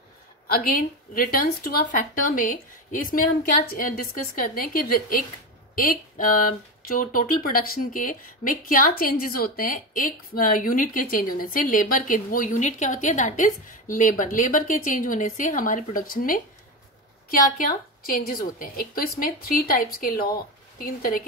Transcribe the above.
Again returns to a factor में इसमें हम क्या डिस्कस करते हैं कि एक जो टोटल प्रोडक्शन के में क्या चेंजेस होते हैं एक यूनिट के चेंज होने से, लेबर के, वो यूनिट क्या होती है, that is labour, labour के चेंज होने से हमारे प्रोडक्शन में क्या क्या चेंजेस होते हैं। एक तो इसमें थ्री टाइप्स के लॉ, तीन तरह के।